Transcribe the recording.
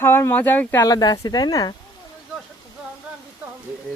খাওয়ার মজাও একটু আলাদা আছে, তাই না?